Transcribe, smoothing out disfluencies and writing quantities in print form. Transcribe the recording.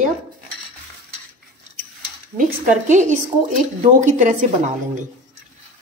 अब मिक्स करके इसको एक डो की तरह से बना लेंगे।